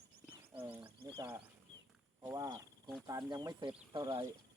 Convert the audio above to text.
เออนี่ก็ เพราะว่าโครงการยังไม่เสร็จเท่าไหร่